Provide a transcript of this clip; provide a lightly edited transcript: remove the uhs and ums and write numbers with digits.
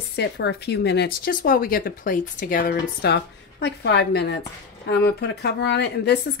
Sit for a few minutes just while we get the plates together and stuff, like 5 minutes. I'm going to put a cover on it, and this is